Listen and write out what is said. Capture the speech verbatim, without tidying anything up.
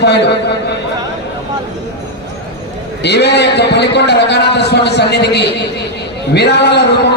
రూపాయలు ఈవేళ యొక్క పులికొండ రంగనాథ స్వామి సన్నిధికి విరాళాల రూపంలో.